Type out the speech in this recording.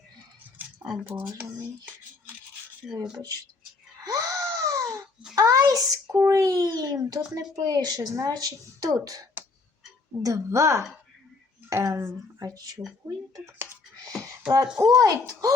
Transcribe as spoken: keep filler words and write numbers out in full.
О боже мій. Вибачте. Ice cream! Тут не пише, значить, тут. Два. Ем, а чого я так? Ладно. Ой!